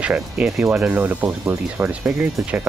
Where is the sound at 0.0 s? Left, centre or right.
Centre.